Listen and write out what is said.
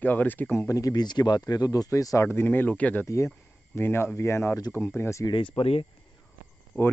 अगर इसकी कंपनी के बीज की बात करें तो दोस्तों ये 60 दिन में लौकी आ जाती है। VNR जो कंपनी का सीड है इस पर ये। और।